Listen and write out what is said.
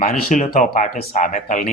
మనుషులతో పాటు సామెతల్ని.